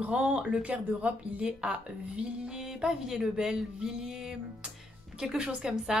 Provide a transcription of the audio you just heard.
Grand Leclerc d'Europe, il est à Villiers, pas Villiers-le-Bel, Villiers, quelque chose comme ça.